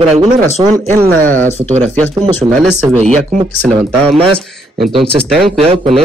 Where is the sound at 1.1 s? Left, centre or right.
Centre.